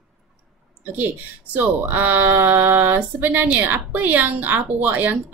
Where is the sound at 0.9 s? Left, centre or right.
Right.